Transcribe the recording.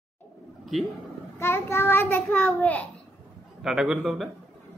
কি? কালকে আবার দেখা হবে। টাটা করে দাও না।